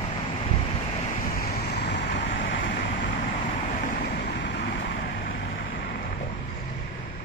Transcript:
(no speech)